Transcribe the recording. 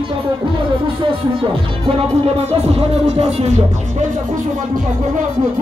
Okuba ne busosinga kola ku ngoma gasuka ne butasinga toyinza kusoma tuka kwe.